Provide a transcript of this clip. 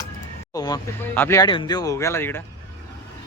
हो मग आपली गाडी होऊन देऊ भाऊ गेला तिकडं.